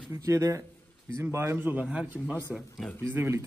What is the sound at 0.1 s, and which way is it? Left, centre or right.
A man's voice, right.